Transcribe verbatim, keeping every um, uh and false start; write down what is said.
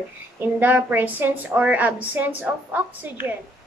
in the presence or absence of oxygen.